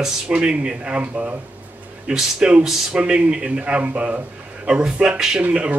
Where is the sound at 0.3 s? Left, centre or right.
Centre.